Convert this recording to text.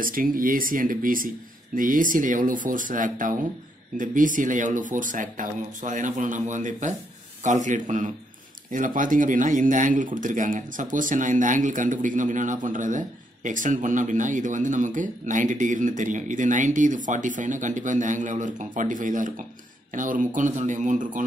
String AC and BC. இந்த ஏசியில் எவ்வளோ ஃபோர்ஸ் ஆக்ட் ஆகும், இந்த பிசியில் எவ்வளோ ஃபோர்ஸ் ஆக்ட் ஆகும். ஸோ அதை என்ன பண்ணணும், நம்ம வந்து இப்போ கால்குலேட் பண்ணணும். இதில் பார்த்தீங்க அப்படின்னா இந்த ஆங்கிள் கொடுத்துருக்காங்க. சப்போஸ் நான் இந்த ஆங்கிள் கண்டுபிடிக்கணும் அப்படின்னா என்ன பண்ணுறது, எக்ஸ்டெண்ட் பண்ணோம் அப்படின்னா இது வந்து நமக்கு 90 டிகிரின்னு தெரியும். இது 90, இது 45னா கண்டிப்பாக இந்த ஆங்கிள் எவ்வளோ இருக்கும், 45 தான் இருக்கும். ஏன்னா ஒரு முக்கோணத்தினுடைய மூன்று கோணம்.